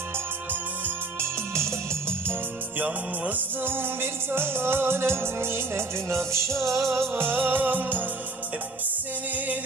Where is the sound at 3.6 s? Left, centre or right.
Right.